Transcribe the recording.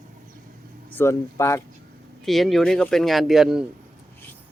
ส่วนปาก ที่เห็นอยู่นี่ก็เป็นงานเดือน